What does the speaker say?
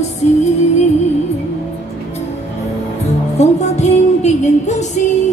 事，彷彿聽別人故事。